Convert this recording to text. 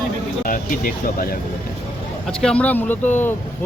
কি দেখলো বাজারগুলোতে? আজকে আমরা মূলত।